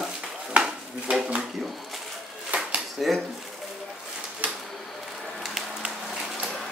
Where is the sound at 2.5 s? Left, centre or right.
Right.